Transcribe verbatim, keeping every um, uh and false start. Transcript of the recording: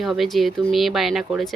হবে, যেহেতু মেয়ে বায়না করেছে।